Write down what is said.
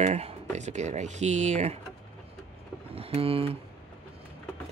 Let's look at it right here.